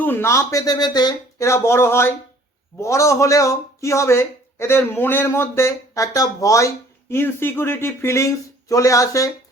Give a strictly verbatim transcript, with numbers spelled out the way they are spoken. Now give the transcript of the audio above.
না পেতে পেতে এরা বড় হয়। বড় হলেও কি হবে, এদের মনের মধ্যে একটা ভয়, ইনসিকিউরিটি ফিলিংস চলে আসে।